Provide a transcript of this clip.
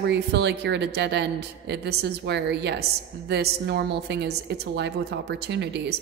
Where you feel like you're at a dead end, this is where, yes, this normal thing is, it's alive with opportunities.